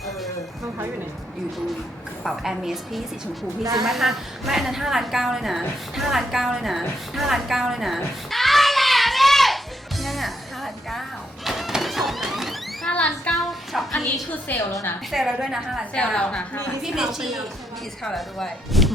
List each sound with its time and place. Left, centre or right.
2.2 s a woman's voice: centre
3.6 s a woman's voice: right
3.8 s a woman's voice: centre
10.0 s music: centre
12.9 s child singing: centre
13.3 s a sound: centre
14.5 s a woman's voice: left
15.1 s a woman's voice: centre
16.1 s a woman's voice: centre
16.8 s a woman's voice: centre
18.0 s a woman's voice: centre